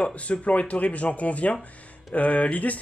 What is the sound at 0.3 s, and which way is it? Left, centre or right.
Speech, left.